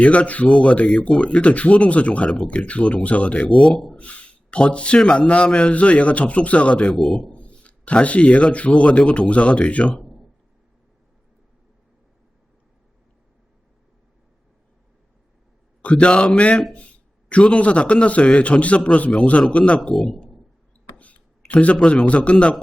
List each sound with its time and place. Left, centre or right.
0.0 s a man's voice: left
6.9 s a man's voice: centre
7.3 s a man's voice: left
15.8 s a man's voice: left
21.0 s a sound: left
21.8 s a man's voice: centre
22.0 s a man's voice: left